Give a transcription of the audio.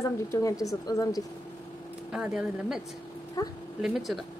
ཙམ་ཅིག་ཅོ་ཉན་ཅེས་སོ་ཨ་ཙམ་ཅིག། There are limits. ཧ? Limit ཅོ་ད།